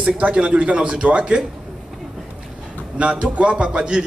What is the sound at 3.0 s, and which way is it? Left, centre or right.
Speech, right.